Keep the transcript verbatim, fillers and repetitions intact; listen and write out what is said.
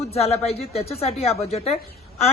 झाला पाहिजे, त्याच्यासाठी हा बजेट आहे.